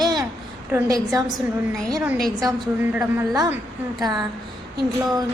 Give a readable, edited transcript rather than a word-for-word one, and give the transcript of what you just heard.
రెండు ఎగ్జామ్స్ ఉన్నాయి. రెండు ఎగ్జామ్స్ ఉండడం వల్ల ఇంకా ఇంట్లో.